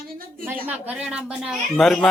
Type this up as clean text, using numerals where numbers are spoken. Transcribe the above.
મારી માં ઘરેણા બનાવે. મારી.